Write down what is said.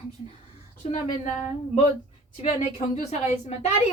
준아 준아 맨날 뭐 주변에 경조사가 있으면 딸이.